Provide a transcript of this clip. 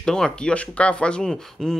Aqui. Eu acho que o cara faz um